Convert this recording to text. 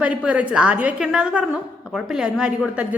പരിപ്പ് കറി വെച്ചത്. ആദ്യം വെക്കണ്ടെന്ന് പറഞ്ഞു, കുഴപ്പമില്ല, അവന് വാരി കൊടുത്ത്.